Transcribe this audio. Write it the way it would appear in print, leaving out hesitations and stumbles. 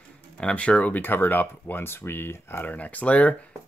And I'm sure it will be covered up once we add our next layer.